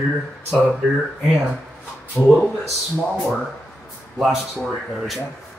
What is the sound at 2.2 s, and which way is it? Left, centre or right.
Speech, left.